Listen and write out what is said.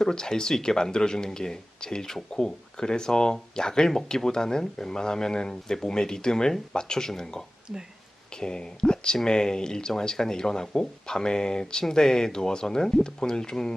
잘 수 있게 만들어주는 게 제일 좋고, 그래서 약을 먹기보다는 웬만하면은 내 몸의 리듬을 맞춰주는 거. 네. 이렇게 아침에 일정한 시간에 일어나고 밤에 침대에 누워서는 핸드폰을 좀